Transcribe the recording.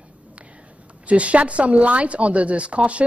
To shed some light on the discussion,